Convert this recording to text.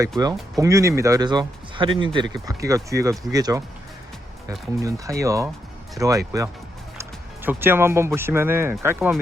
있고요. 복륜입니다. 그래서 사륜인데 이렇게 바퀴가 뒤에가 두 개죠. 네, 복륜 타이어 들어가 있고요. 적재함 한번 보시면은 깔끔합니다.